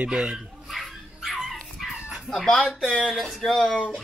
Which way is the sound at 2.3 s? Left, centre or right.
Centre.